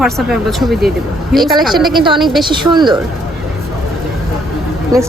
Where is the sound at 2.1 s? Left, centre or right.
Centre.